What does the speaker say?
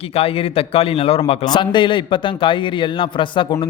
காய்கறி தக்காளி நிலவரம் பார்க்கலாம். சந்தையில் இப்போ தான் காய்கறி எல்லாம் ஃப்ரெஷ்ஷாக கொண்டு.